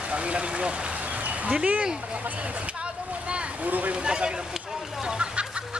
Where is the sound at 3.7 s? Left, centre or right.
Right.